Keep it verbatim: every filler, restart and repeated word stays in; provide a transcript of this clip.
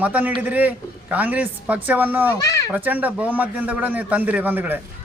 ಮತ ನೀಡಿದ್ರಿ. ಕಾಂಗ್ರೆಸ್ ಪಕ್ಷವನ್ನು ಪ್ರಚಂಡ ಬಹುಮತದಿಂದ ಕೂಡ ನೀವು ತಂದಿರಿ ಬಂಧುಗಳೇ.